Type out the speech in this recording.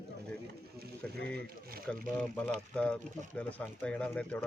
म्हणजे सगळी कलमं मला आत्ता आपल्याला सांगता येणार नाही तेवढा.